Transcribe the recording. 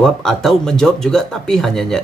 Atau menjawab juga tapi hanya